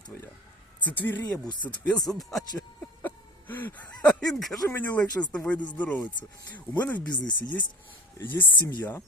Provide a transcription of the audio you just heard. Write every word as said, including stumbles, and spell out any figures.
Твоя. Це твій ребус, це твоя задача. А він каже: "Мені легше з тобою не здороватися". У мене в бізнесі є, є сім'я.